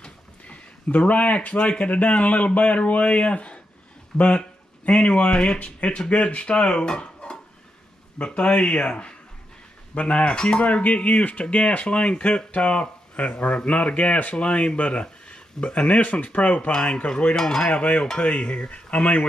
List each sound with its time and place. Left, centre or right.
0.5 s speech: left
10.6 s speech: left
16.7 s speech: left
17.4 s cutlery: centre
17.6 s speech: left